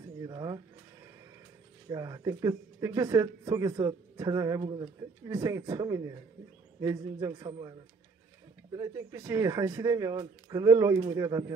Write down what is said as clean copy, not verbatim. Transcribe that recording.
야, 땡빛 속에서 찬양해보는 일생이 처음이네요. 내 진정 사모하는. 그러나 땡빛이 한시 되면 그늘로 이 무대가 다.